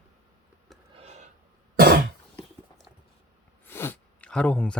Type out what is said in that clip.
하루 홍삼.